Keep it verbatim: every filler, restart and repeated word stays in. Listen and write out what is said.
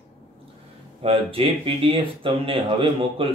જે પીડીએફ તમને હવે મોકલશું.